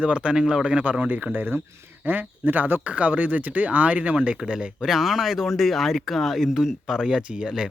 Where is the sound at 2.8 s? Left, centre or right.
Right.